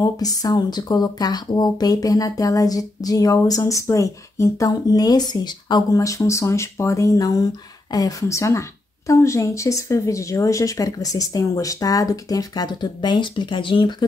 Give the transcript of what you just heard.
Opção de colocar o wallpaper na tela de Always On Display. Então, nesses, algumas funções podem não funcionar. Então, gente, esse foi o vídeo de hoje. Eu espero que vocês tenham gostado, que tenha ficado tudo bem explicadinho, porque eu